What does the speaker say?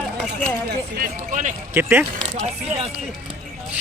कितने?